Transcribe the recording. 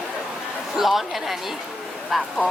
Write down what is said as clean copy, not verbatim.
ร้อนขนาดนี้ปากคอ